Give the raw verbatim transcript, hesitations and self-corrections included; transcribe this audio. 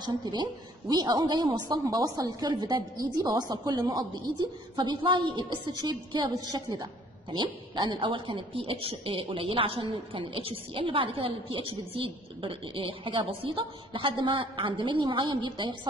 عشان تبان، وأقوم جاية موصلهم، بوصل ال curve ده بايدي، بوصل كل النقط بايدي، فبيطلع لي ال S shape كده بالشكل ده، تمام؟ لأن الأول كان البي اتش قليله عشان كان ال HCl، بعد كده البي اتش بتزيد حاجة بسيطة لحد ما عند ملي معين بيبدا يحصل.